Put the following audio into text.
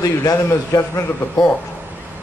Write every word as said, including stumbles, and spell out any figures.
The unanimous judgment of the court.